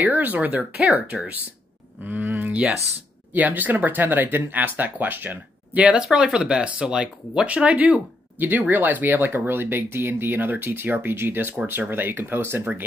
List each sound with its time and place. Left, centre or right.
0.0 s speech: right
2.0 s speech: right
5.9 s speech: centre; by 12.6 s right